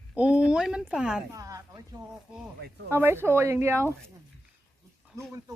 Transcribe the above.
โอ้ยมันฝาด เอาไว้โชว์ครู เอาไว้โชว์อย่างเดียว ลูกมันสุก